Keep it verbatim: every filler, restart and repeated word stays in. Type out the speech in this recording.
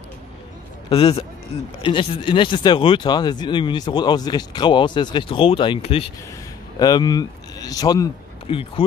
Das ist, in echt, in echt ist der röter, der sieht irgendwie nicht so rot aus, sieht recht grau aus, der ist recht rot eigentlich. Ähm, schon irgendwie cool.